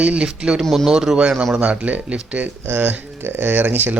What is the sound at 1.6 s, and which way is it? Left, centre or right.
Speech, right.